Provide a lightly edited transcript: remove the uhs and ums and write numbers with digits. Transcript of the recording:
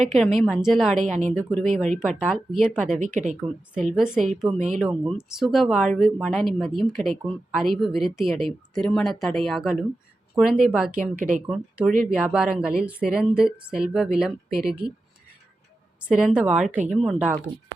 வியாழக்கிழமை மஞ்சள் ஆடை அணிந்து குருவை வழிபட்டால் உயர் பதவி கிடைக்கும். செல்வ செழிப்பு மேலோங்கும். சுக வாழ்வு மன நிம்மதியும் கிடைக்கும். அறிவு விருத்தியடையும். திருமண தடை அகலும். குழந்தை பாக்கியம் கிடைக்கும். தொழில் வியாபாரங்களில் சிறந்து செல்வ விலம் பெருகி சிறந்த வாழ்க்கையும் உண்டாகும்.